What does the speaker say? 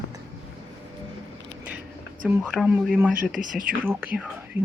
Цьому храмові майже 1000 років. Він